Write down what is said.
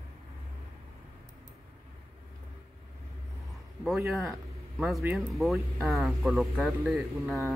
Más bien voy a colocarle una